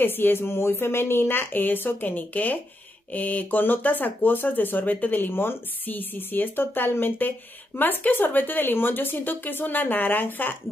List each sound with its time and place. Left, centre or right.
0.0 s speech: left